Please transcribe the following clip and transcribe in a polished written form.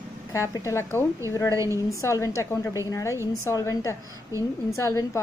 Capital account. இவரோட insolvent account அப்படிங்கிறனால insolvent.